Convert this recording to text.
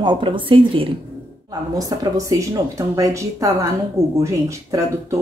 Para vocês verem. Lá, vou mostrar pra vocês de novo. Então, vai digitar lá no Google, gente, tradutor.